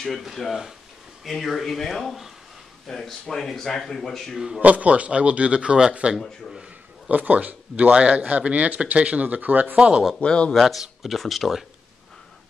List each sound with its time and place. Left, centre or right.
0.2 s speech: centre
2.9 s speech: centre
4.6 s speech: right
7.1 s speech: right
9.8 s speech: right
10.2 s speech: left
10.5 s speech: centre